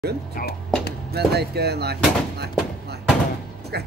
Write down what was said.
Rundt. Ja da. Men det er ikke. Nei. Nei. Nei. Skal